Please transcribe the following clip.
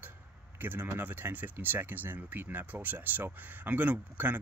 giving them another 10-15 seconds and then repeating that process. So I'm going to kind of